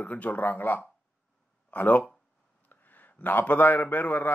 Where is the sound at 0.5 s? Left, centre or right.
Left.